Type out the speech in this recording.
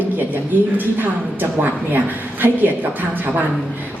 เกียรติอย่างยิ่งที่ทางจังหวัดเนี่ยให้เกียรติกับทางสถาบัน